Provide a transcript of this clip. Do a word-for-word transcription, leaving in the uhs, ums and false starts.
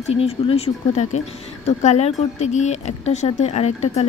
জিনিসগুলোই সূক্ষ্ম থাকে। তো কালার করতে গিয়ে একটার সাথে আরেকটা কালার।